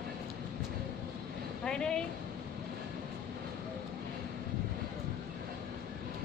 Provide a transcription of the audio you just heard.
Hi, Nay.